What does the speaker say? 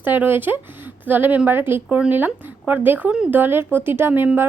রয়েছে। তো দলের মেম্বারে ক্লিক করে নিলাম। দেখুন দলের প্রতিটা মেম্বার।